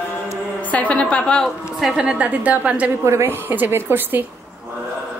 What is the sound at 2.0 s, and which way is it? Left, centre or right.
Speech, centre.